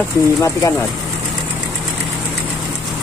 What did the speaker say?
Dimatikan, Mas.